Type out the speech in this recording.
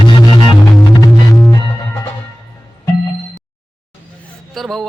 तर भाऊ.